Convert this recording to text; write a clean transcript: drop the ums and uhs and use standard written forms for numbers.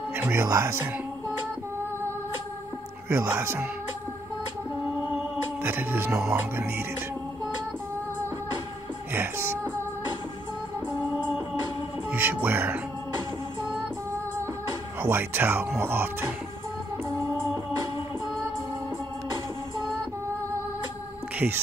And realizing that it is no longer needed. Yes, you should wear a white towel more often. Case.